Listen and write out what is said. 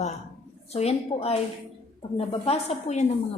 So yan po ay, pag nababasa po yan ng mga